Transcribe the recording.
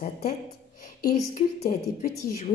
Sa tête, il sculptait des petits jouets.